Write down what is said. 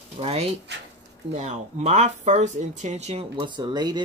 Right? Now, my first intention was to lay this.